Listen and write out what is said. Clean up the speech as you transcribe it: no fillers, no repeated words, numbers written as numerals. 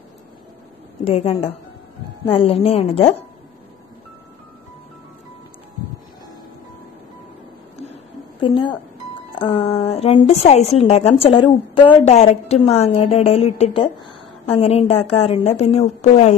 ഇതേ കണ്ടോ, നല്ലെണ്ണയാണിത്. പിന്നെ രണ്ട് സൈസിൽ ഉണ്ടാക്കാം. ചിലർ ഉപ്പ് ഡയറക്റ്റ് മാങ്ങയുടെ ഇടയിൽ ഇട്ടിട്ട് അങ്ങനെ ഉണ്ടാക്കാറുണ്ട്. പിന്നെ ഉപ്പ് വെള്ളം.